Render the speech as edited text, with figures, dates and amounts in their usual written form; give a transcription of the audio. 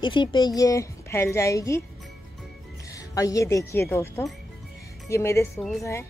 इसी पे ये फैल जाएगी। और ये देखिए दोस्तों, ये मेरे शूज़ हैं।